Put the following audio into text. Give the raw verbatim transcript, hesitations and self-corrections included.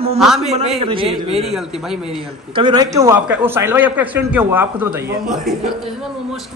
हाँ मे, मे, मे, मेरी गलती भाई, मेरी गलती। कभी रोहित क्यों हुआ आपका? वो साहिल भाई आपका एक्सीडेंट क्यों हुआ, आप खुद बताइए। इसमें मोमोज।